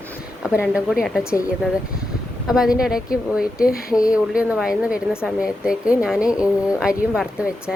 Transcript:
അപ്പോൾ രണ്ടും കൂടി ആട്ടോ ചെയ്യുന്നത്. അപ്പോൾ അതിന്റെ ഇടയ്ക്ക് പോയിട്ട് ഈ ഉള്ളി ഒന്ന് വഴന്ന് വരുന്ന സമയത്തേക്ക് ഞാൻ അരിയും വറുത്ത് വെച്ചായിരുന്നു.